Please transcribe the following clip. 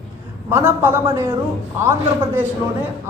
మన పలమనేరు ఆంధ్రప్రదేశ్లోనే.